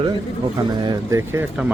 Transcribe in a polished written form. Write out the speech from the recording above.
ওখানে দেখে একটা।